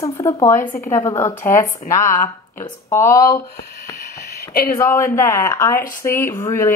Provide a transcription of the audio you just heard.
Some for the boys, they could have a little taste. Nah, it is all in there. I actually really